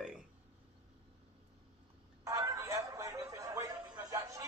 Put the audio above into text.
Haven't de-escalated the situation because she.